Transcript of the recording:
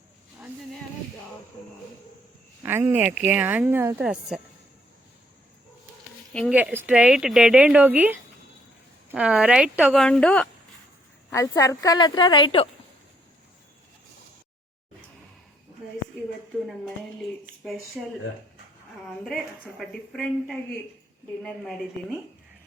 ಆಂಜನೇಯಕ್ಕೆ ಆಂಜನೇಯ ಹತ್ರ ಅಷ್ಟೆ. ಹಿಂಗೆ straight dead end ಹೋಗಿ ರೈಟ್ ತಗೊಂಡು ಅಲ್ಲಿ ಸರ್ಕಲ್ ಹತ್ರ ರೈಟು. ಗೈಸ್, ಇವತ್ತು ನಮ್ಮ ಮನೆಯಲ್ಲಿ ಸ್ಪೆಷಲ್ ಅಂದರೆ ಸ್ವಲ್ಪ ಡಿಫ್ರೆಂಟಾಗಿ ಡಿನ್ನರ್ ಮಾಡಿದ್ದೀನಿ.